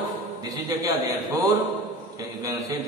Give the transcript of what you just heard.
This is the क्या, therefore you can say.